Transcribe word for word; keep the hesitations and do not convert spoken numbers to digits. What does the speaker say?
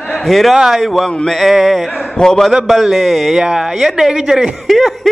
Hiraay wang me'e hobada balleeya ya dheegi jari.